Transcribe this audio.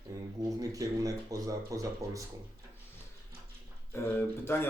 Główny kierunek poza Polską. Pytania.